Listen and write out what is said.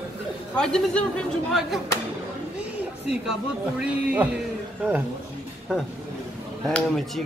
Hajde me zemër prim që hajde. Si ka bë turi. Hajde me çik.